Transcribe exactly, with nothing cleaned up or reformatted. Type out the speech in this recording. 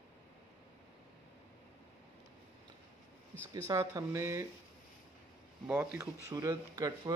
इसके साथ हमने बहुत ही खूबसूरत कटवर्क।